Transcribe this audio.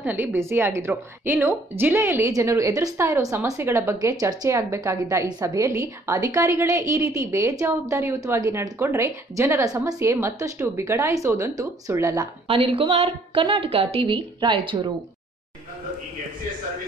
ನಲ್ಲಿ ಬ್ಯುಸಿಯಾಗಿದ್ರು. ಇನ್ನು ಜಿಲ್ಲೆಯಲ್ಲಿ ಜನರು ಎದುರಿಸ್ತಾ ಇರೋ ಸಮಸ್ಯೆಗಳ ಬಗ್ಗೆ ಚರ್ಚೆಯಾಗಬೇಕಾಗಿದ್ದ ಈ ಸಭೆಯಲ್ಲಿ ಅಧಿಕಾರಿಗಳೇ ಈ ರೀತಿ ಬೇಜವಾಬ್ದಾರಿಯುತವಾಗಿ ನಡೆದುಕೊಂಡ್ರೆ ಜನರ ಸಮಸ್ಯೆ ಮತ್ತಷ್ಟು ಬಿಗಡಾಯಿಸೋದಂತೂ ಸುಳ್ಳಲ್ಲ. ಅನಿಲ್ ಕುಮಾರ್, ಕರ್ನಾಟಕ ಟಿವಿ, ರಾಯಚೂರು. ಈಗ MCS.